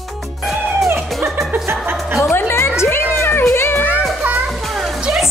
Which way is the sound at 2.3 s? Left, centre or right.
Left.